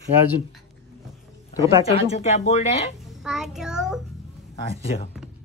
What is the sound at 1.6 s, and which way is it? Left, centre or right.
Speech, centre.